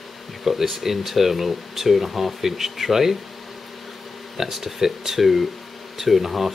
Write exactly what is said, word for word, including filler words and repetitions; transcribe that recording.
You've got this internal two and a half inch tray. That's to fit two two and a half.